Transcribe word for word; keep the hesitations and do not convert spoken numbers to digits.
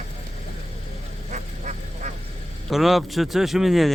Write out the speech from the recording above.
Konop, czy coś mnie.